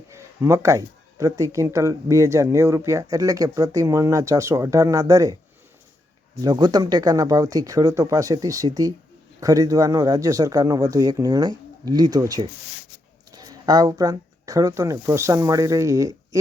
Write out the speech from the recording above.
મકાઈ પ્રતિ ક્વિન્ટલ 2090 રૂપિયા, એટલે કે પ્રતિ મણના 418ના દરે લઘુત્તમ ટેકાના ભાવથી ખેડૂતો પાસેથી સીધી ખરીદવાનો રાજ્ય સરકારનો વધુ એક નિર્ણય લીધો છે. આ ઉપરાંત ખેડૂતોને પ્રોત્સાહન મળી રહે.